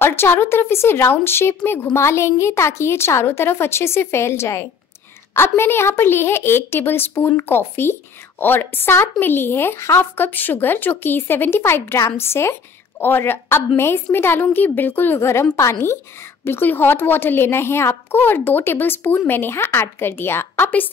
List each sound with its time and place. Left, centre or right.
0.0 s a woman's voice: left